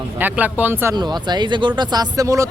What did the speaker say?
1,55,000। আচ্ছা, এই যে গরুটা চাচ্ছে মূলত।